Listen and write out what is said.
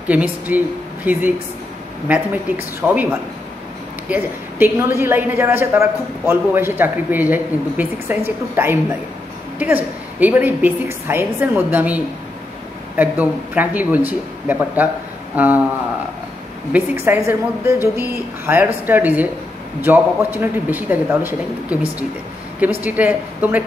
Chemistry, physics, mathematics সবই ভালো, ঠিক আছে। টেকনোলজি লাইনে যারা আছে তারা খুব অল্প বয়সে চাকরি পেয়ে যায়, কিন্তু বেসিক সায়েন্সে একটু টাইম লাগে, ঠিক আছে। এইবার এই বেসিক সায়েন্সের মধ্যে আমি একদম ফ্র্যাঙ্কলি বলছি ব্যাপারটা, বেসিক সায়েন্সের মধ্যে যদি হায়ার স্টাডিজে জব অপরচুনিটি বেশি থাকে তাহলে সেটা কিন্তু কেমিস্ট্রিতে। কেমিস্ট্রিতে তোমরা।